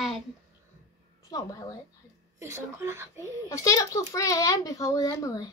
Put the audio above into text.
It's not well late. It's not going on my face. I've stayed up till 3 a.m. before with Emily.